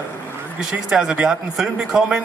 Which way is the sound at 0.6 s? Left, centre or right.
Centre.